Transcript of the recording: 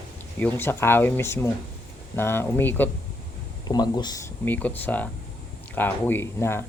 Yung sa kahoy mismo na umikot, tumagos, umikot sa kahoy na.